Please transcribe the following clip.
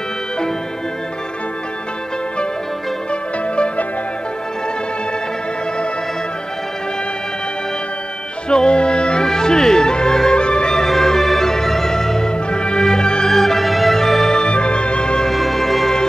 收视。